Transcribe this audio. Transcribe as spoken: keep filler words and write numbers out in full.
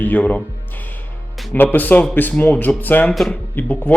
євро. Написав письмо в Джоб-центр і буквально.